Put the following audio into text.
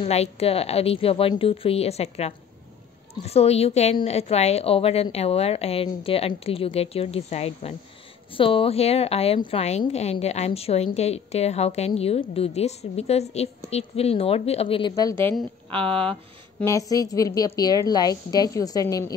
Like Alifya 123 etc. So you can try over and over and until you get your desired one. So here I am trying and I'm showing that how can you do this, because if it will not be available, then message will be appeared like that username.